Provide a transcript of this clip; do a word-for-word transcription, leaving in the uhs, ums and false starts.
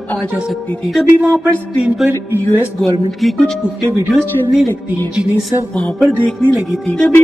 आ जा सकती थी। तभी वहाँ पर स्क्रीन पर U S government की कुछ खुफिया वीडियोस चलने लगती हैं, जिन्हें सब वहाँ पर देखने लगी थी। तभी।